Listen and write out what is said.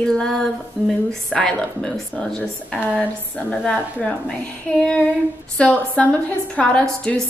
We love mousse. I love mousse. So I'll just add some of that throughout my hair. So some of his products do